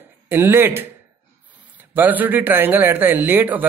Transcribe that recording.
Inlet velocity triangle at the inlet और।